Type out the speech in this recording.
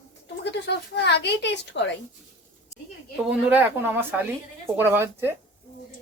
তোমাকে তো সবসময় আগেই টেস্ট করাই। তো বন্ধুরা, এখন আমার শালি পকোড়া ভাজছে।